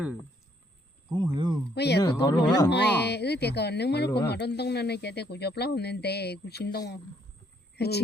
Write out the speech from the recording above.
Ua yam tus tub hluas no wb tias kom nws muab lub kua mom rau ntoo no, nws ces tias kuv cov plaub hau ntev ntev kuv tsis ntoo.